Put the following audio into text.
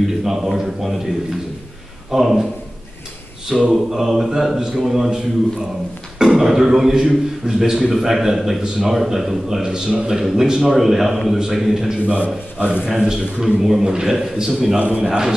If not larger, quantitative easing. So with that, just going on to our third going issue, which is basically the fact that like the scenario, like a link scenario they have under their psychic attention about Japan just accruing more and more debt is simply not going to happen.